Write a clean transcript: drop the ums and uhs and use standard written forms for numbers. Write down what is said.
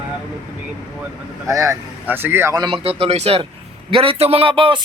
Marunong tumingin kung ano talaga. Ayan. Ah, sige, ako na magtutuloy, sir. Ganito mga boss.